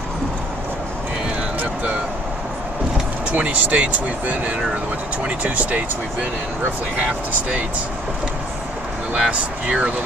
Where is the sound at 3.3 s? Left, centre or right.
Right.